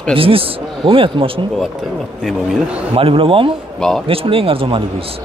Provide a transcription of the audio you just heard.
Biznes bo'lmayapti mashina? Bo'lyapti, nega bo'lmaydi? Malibular bormi? Bor. Necha pul eng arzon Malibungiz?